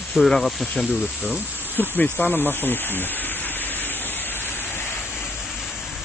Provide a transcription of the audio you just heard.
Şo ýere gatnaşýan döwletleriň. Türkmenistanam bar şoň içinde.